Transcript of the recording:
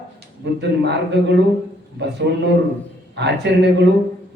ಬುದ್ಧನ ಮಾರ್ಗಗಳು, ಬಸವಣ್ಣವ್ರ ಆಚರಣೆಗಳು.